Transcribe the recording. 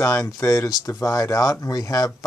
Sine thetas divide out, and we have